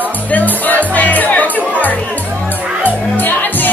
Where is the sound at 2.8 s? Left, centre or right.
Left.